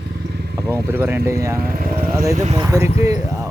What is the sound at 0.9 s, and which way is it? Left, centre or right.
Speech, right.